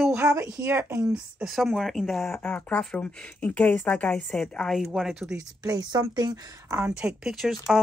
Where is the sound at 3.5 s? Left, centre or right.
Left.